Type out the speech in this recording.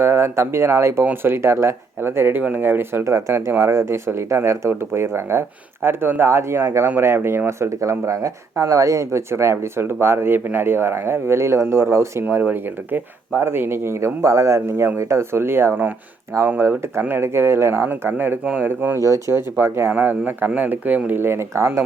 தம்பி தான் நாளைக்கு போகணும்னு சொல்லிட்டார்ல, எல்லாத்தையும் ரெடி பண்ணுங்க அப்படின்னு சொல்லிட்டு ரத்தனத்தையும் மரகத்தையும் சொல்லிட்டு அந்த இடத்த விட்டு போயிடுறாங்க. அடுத்து வந்து ஆதியை நான் கிளம்புறேன் அப்படிங்கிற மாதிரி சொல்லிட்டு கிளம்புறாங்க. நான் அந்த வழி அனுப்பி வச்சுட்றேன் அப்படின்னு சொல்லிட்டு பாரதியை பின்னாடியே வராங்க. வெளியில் வந்து ஒரு லவ் சீன் மாதிரி ஓடிக்கிட்டு இருக்கு. பாரதி, இன்றைக்கி நீங்கள் ரொம்ப அழகாக இருந்தீங்க, உங்ககிட்ட அதை சொல்லி ஆகணும், நான் உங்களை விட்டு கண்ணை எடுக்கவே இல்லை, நானும் கண்ணை எடுக்கணும் எடுக்கணும்னு யோசிச்சு யோசிச்சு பார்க்கேன், ஆனால் என்ன கண்ணை எடுக்கவே முடியல, எனக்கு காந்தம்.